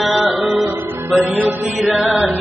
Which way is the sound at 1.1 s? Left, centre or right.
Centre.